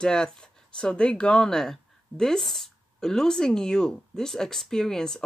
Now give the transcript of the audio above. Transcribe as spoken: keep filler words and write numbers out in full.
Death. So they gonna, this losing you, this experience.